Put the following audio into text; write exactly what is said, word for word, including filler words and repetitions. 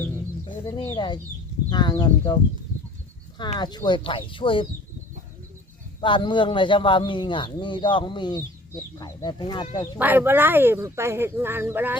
คือเดี๋ยวนี้ได้หาเงินก็ หาช่วยไผ่ช่วย บ้านเมืองเลยจะว่ามีงานมีดองมีเจ็บไข้ได้พยาธิก็ช่วย ไปบ่ได้ไปเฮ็ดงานบ่ได้.